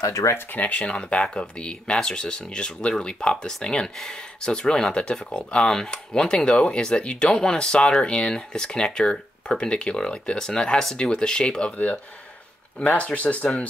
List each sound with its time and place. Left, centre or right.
0.0 s speech: left
0.5 s speech: left
12.7 s speech: left